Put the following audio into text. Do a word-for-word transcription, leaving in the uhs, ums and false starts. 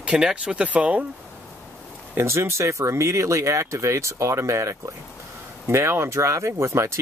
Connects with the phone, and ZoomSafer immediately activates automatically. Now I'm driving with my